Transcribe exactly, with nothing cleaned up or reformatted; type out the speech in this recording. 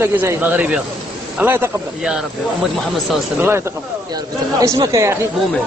الجزائر؟ مغربي. الله يتقبل. يا رب، أمة محمد صلى الله عليه وسلم. الله يتقبل. يا رب. اسمك يا أخي؟ مؤمن.